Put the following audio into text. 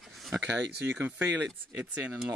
Okay, so you can feel it's in and locked.